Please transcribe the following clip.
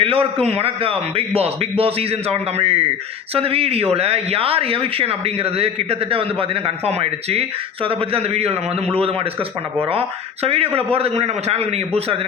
எல்லோருக்கும் வணக்கம். Bigg Boss season 7 Tamil. So அந்த வீடியோவில் யார் எவிக்ஷன் அப்படிங்கிறது கிட்டத்தட்ட வந்து பார்த்தீங்கன்னா கன்ஃபார்ம் ஆயிடுச்சு. ஸோ அதை பற்றி அந்த வீடியோவில் நம்ம வந்து முழுவதுமாக டிஸ்கஸ் பண்ண போகிறோம். ஸோ வீடியோக்குள்ளே போகிறதுக்கு முன்னாடி நம்ம சேனலுக்கு நீங்கள் புதுசாக.